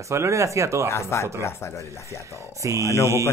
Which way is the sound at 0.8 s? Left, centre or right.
Left.